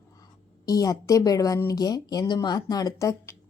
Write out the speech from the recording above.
ಈ ಅತ್ತೆ ಬೇಡವಾ ನಿನಗೆ ಎಂದು ಮಾತನಾಡುತ್ತಾ.